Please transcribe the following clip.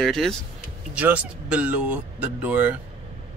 There it is, just below the door.